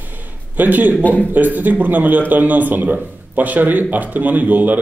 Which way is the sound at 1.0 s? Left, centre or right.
Left.